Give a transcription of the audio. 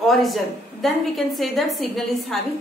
origin. Then we can say that signal is having